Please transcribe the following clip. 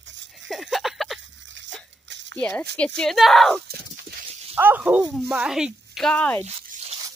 Yeah, let's get you. No! Oh my god.